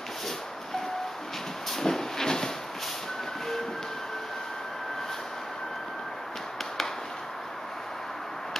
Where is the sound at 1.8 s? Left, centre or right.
Centre.